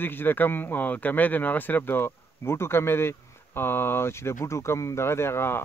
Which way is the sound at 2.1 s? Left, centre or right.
Left.